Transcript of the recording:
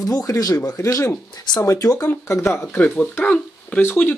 В двух режимах. Режим самотеком, когда открыт вот кран, происходит.